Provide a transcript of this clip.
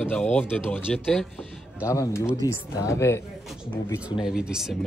Da ovde dođete, da vam ljudi stave bubicu, ne vidi se.